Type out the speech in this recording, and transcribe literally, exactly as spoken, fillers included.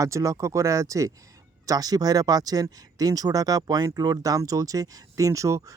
আজ লক্ষ্য করা যাচ্ছে চাষি ভাইরা পাচ্ছেন তিনশো টাকা, পয়েন্ট লোড দাম চলছে তিনশো।